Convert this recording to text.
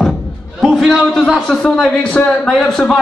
Półfinały to zawsze są największe, najlepsze walki.